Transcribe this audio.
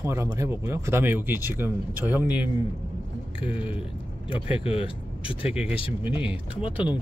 통화를 한번 해보고요. 그 다음에 여기 지금 저 형님 그 옆에 그 주택에 계신 분이 토마토.